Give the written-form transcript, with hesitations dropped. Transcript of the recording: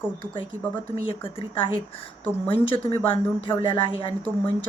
कौतुक आहे की बाबा तुम्ही एकत्रित आहेत, तो मंच तुम्ही बांधून ठेवलेला आहे आणि तो मंच.